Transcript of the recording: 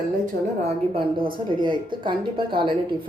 வெள்ளைச்சோளம் ராகி பன் dosa ready ஆகிடுது. கண்டிப்பாக காலையில் டிஃபன்.